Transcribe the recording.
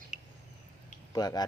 เปลือกอาจ